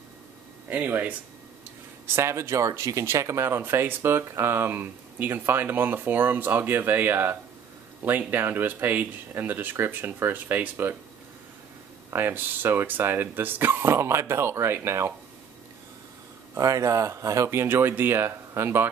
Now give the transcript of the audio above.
Anyways, Savage Arts. You can check them out on Facebook. You can find them on the forums. I'll give a link down to his page in the description for his Facebook. I am so excited. This is going on my belt right now. Alright, I hope you enjoyed the unboxing.